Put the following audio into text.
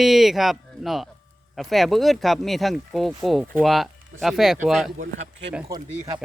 ครับเนาะกาแฟบ่อึดครับมีทั้งโกโก้ขัวกาแฟขัว อุบลครับเข้มข้นดีครับ